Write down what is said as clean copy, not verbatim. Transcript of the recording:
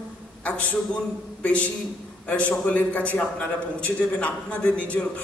100 গুণ বেশি সকলের কাছে আপনারা পৌঁছে দেবেন আপনাদের নিজের।